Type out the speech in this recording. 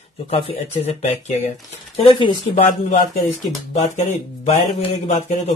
जो काफी अच्छे से पैक किया गया। चलिए फिर इसकी बाद में बात करें, वायर वगैरह की बात करें तो।